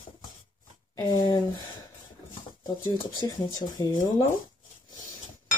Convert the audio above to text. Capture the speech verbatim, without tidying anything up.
En dat duurt op zich niet zo heel lang.